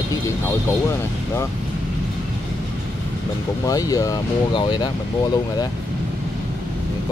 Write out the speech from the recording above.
Chiếc điện thoại cũ đó nè, đó. Mình cũng mới vừa mua rồi đó, mình mua luôn rồi đó.